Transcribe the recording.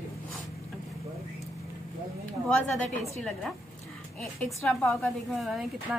बहुत ज़्यादा टेस्टी लग रहा है। एक्स्ट्रा पाव का देखो उन्होंने कितना।